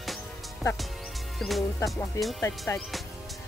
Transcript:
ទឹកចំនួនទឹករបស់យើងតិចតិច។